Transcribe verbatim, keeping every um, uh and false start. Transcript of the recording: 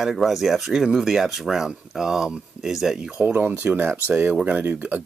Categorize the apps or even move the apps around, um, is that you hold on to an app, say we're gonna do a